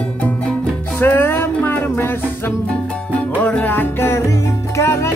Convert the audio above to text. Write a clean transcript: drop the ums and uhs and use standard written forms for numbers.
Semar mesem ora keri.